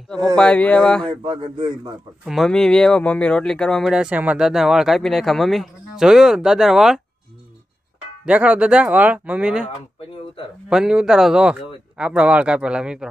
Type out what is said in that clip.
પપ્પા આવી આવ્યા, મમ્મી આવી આવ્યા, મમ્મી રોટલી કરવા મળ્યા છે. અમારા દાદા વાળ કાપી નાખ્યા. મમ્મી જોયું દાદાના વાળ? દેખાડો દાદા વાળ મમ્મીને. પન્ની ઉતારો. જો આપણા વાળ કાપેલા મિત્રો.